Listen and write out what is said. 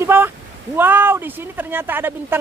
Di bawah. Wow, di sini ternyata ada bintang.